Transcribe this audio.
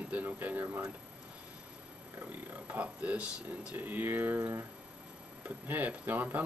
Then okay, never mind. There we go. Pop this into here. Put the arm panel.